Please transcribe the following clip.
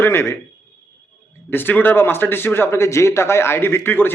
নেবে, ডিস্ট্রিবিউটার বা master distributor আপনাকে যে টাকায় আইডি বিক্রি করেছে।